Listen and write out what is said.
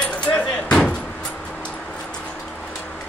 That's it.